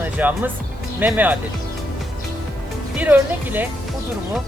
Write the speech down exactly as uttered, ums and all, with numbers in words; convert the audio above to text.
Kullanacağımız meme adedi. Bir örnek ile bu durumu.